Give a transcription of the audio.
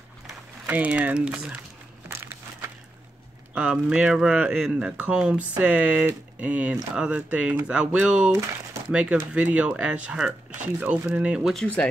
And a mirror and a comb set and other things. I will make a video as she's opening it. What you say?